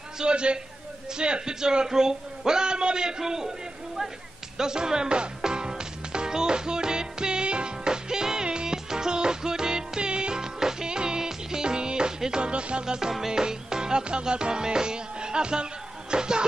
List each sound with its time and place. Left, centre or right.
0.2 s a man's voice: right
4.6 s music: centre